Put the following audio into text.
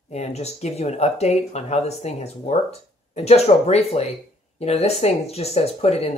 and just give you an update on how this thing has worked. And just real briefly, you know, this thing just says put it in